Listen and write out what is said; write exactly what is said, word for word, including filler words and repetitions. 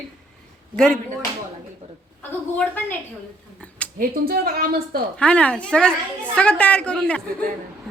घरी. थांबावं लागेल परत. अगं, गोड पण नाही ठेवलं, थांब. हे तुमचं काम असतं. हा ना, सगळं सगळं तयार करून द्या.